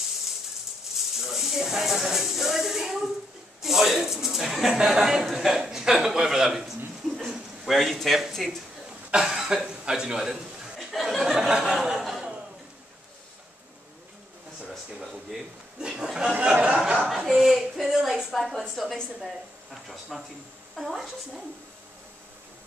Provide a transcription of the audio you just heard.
So is it real? Oh yeah. Whatever that means. Were you tempted? How do you know I didn't? That's a risky little game. Okay, put the lights back on, stop messing about. I trust my team. I know, I trust mine.